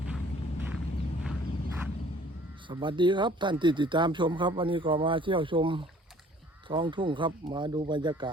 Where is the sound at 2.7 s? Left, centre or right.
Centre.